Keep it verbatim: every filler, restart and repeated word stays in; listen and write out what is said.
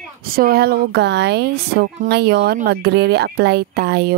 So, hello guys. So, ngayon magre-reapply tayo.